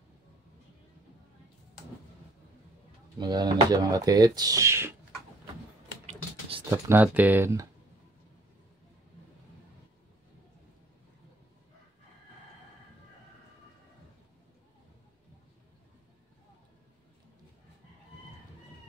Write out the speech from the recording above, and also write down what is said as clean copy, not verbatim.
Magana na siya mga ka-TH. Stop natin.